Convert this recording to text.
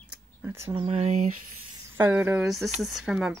That's one of my photos. This is from a